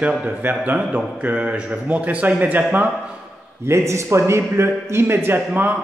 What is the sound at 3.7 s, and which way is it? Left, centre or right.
Speech, right.